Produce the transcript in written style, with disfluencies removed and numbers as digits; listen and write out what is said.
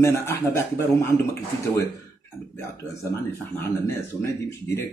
إحنا باعتبارهم عندهم الفلتروات، إحنا بالطبيعة التوانسة ما عندناش، إحنا عندنا الماء الصوناد يمشي direct.